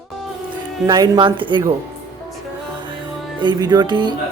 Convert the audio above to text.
9 month ago এই ভিডিওটি।